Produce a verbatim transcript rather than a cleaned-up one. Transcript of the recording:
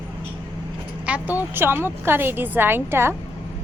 এত চমৎকার এই ডিজাইনটা।